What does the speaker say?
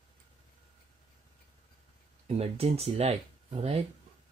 Emergency light. Alright.